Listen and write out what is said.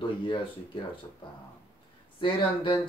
이해할 수 있게 가르쳤다. 세련된.